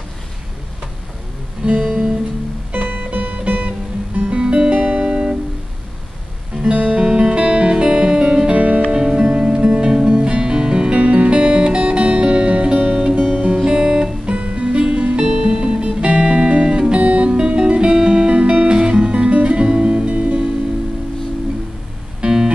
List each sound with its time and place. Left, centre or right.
1.8 s music: centre
2.7 s music: right
4.2 s music: right
6.7 s music: right
7.1 s music: right
8.5 s music: right
8.9 s music: centre; by 13.6 s right
13.7 s guitar: right
14.2 s music: right
22.2 s music: centre